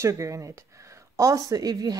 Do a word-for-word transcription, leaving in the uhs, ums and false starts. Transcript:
Sugar in it. Also, if you